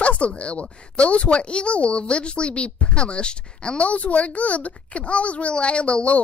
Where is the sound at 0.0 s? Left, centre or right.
Left.